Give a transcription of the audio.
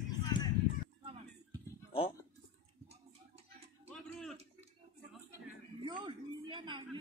O! Już nie ma.